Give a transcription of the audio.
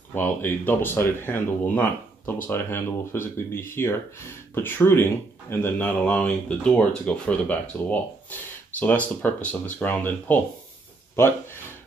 while a double-sided handle will not. Double-sided handle will physically be here, protruding and then not allowing the door to go further back to the wall. So that's the purpose of this ground-in pull. But